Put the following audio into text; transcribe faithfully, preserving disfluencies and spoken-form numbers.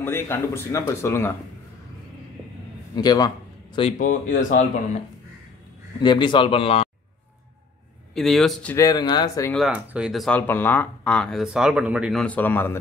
போதே கண்டுபிடிச்சிங்கன்னா போய் சொல்லுங்கள், ஓகேவா? ஸோ இப்போது இதை சால்வ் பண்ணணும். இதை எப்படி சால்வ் பண்ணலாம்? இதை யோசிச்சுட்டே இருங்க, சரிங்களா? ஸோ இதை சால்வ் பண்ணலாம். ஆ இதை சால்வ் பண்ணுற முன்னாடி இன்னொன்று சொல்ல மறந்துட்டேன்.